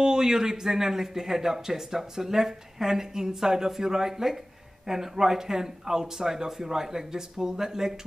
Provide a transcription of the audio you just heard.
Pull your ribs in and lift your head up, chest up. So left hand inside of your right leg and right hand outside of your right leg. Just pull that leg.